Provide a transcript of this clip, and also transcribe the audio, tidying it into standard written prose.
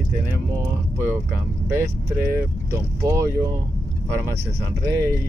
Tenemos Pollo Campestre, Don Pollo, Farmacia San Rey.